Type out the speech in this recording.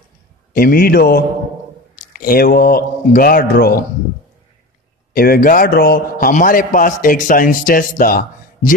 एमिडो Avogadro. Avogadro हमारे पास एक scientist था।